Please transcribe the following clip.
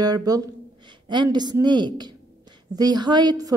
Gerbil and snake. They hide.